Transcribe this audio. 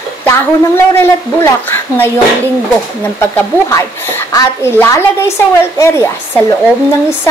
Dahon ng laurel at bulak ngayong linggo ng pagkabuhay at ilalagay sa wealth area sa loob ng isang